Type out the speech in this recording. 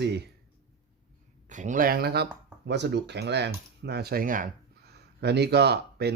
4 แข็งแรงนะครับ วัสดุแข็งแรงน่าใช้งาน และนี่ก็เป็น